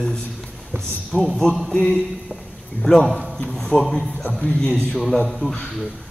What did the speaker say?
Pour voter blanc, il vous faut appuyer sur la touche.